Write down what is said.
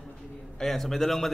Ayan, so may dalawang